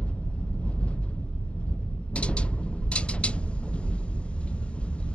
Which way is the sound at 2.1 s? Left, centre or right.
Left.